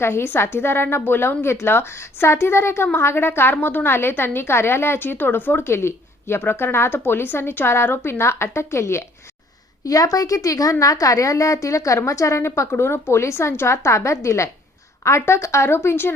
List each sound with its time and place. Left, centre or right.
0.0 s a woman's voice: left
9.8 s a woman's voice: left